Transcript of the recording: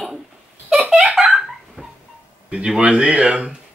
Did you boys eat?